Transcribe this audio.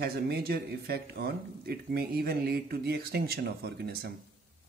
Has a major effect on, it may even lead to the extinction of organism.